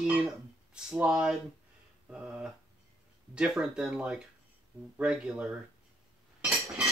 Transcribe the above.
Slide, different than like regular.